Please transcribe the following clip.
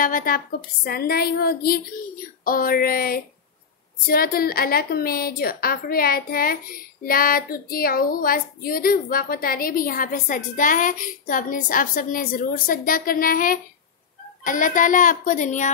तिलावत आपको पसंद आई होगी। और सूरतुल अलक में जो आखिरी आयत है ला तुतिउ वस्जुद वक़तरिब, यहाँ पे सजदा है, तो आप सब ने ज़रूर सजदा करना है। अल्लाह ताला आपको दुनिया।